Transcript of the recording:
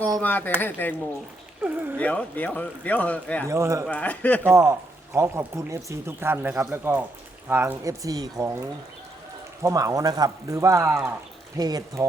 มาแต่ให้แตงโม เดี๋ยวเดี๋ยวเหอะเดี๋ยวเหอะเนี่ย เดี๋ยวเหอะ ว่า ก็ขอขอบคุณ FC ทุกท่านนะครับ แล้วก็ทาง FC ของพ่อเหมานะครับ หรือว่าเพจของ